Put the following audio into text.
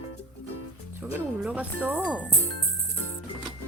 저기로 올라갔어.